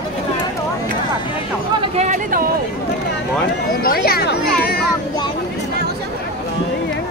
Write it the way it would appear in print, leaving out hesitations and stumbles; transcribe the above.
你企喺呢度。